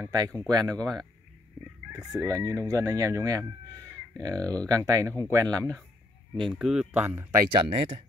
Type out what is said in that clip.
Găng tay không quen đâu các bác ạ. Thực sự là như nông dân anh em chúng em, găng tay nó không quen lắm đâu, nên cứ toàn tay trần hết.